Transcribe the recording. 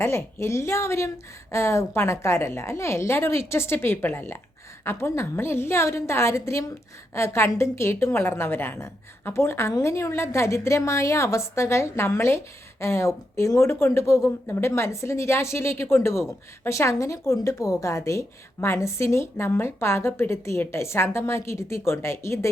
അല്ലേ? എല്ലാവരും പണക്കാരല്ല, അല്ലേ? എല്ലാവരും റിച്ചസ്റ്റ് പീപ്പിൾ അല്ല. അപ്പോൾ നമ്മളെല്ലാവരും ദാരിദ്ര്യം കണ്ടും കേട്ടും വളർന്നവരാണ്. അപ്പോൾ അങ്ങനെയുള്ള ദരിദ്രമായ അവസ്ഥകൾ നമ്മളെ എങ്ങോട്ട് കൊണ്ടുപോകും? നമ്മുടെ മനസ്സിൽ നിരാശയിലേക്ക് കൊണ്ടുപോകും. പക്ഷെ അങ്ങനെ കൊണ്ടുപോകാതെ മനസ്സിനെ നമ്മൾ പാകപ്പെടുത്തിയിട്ട് ശാന്തമാക്കി ഇരുത്തിക്കൊണ്ട് ഈ